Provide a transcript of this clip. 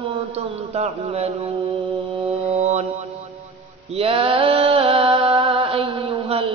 كنتم تعملون. يا أيها.